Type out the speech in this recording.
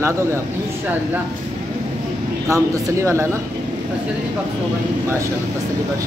बना दोगे आप? इंशाअल्लाह। काम तसल्ली वाला है ना? तसल्ली बख्श होगा। माशाअल्लाह, तसल्ली बख्श।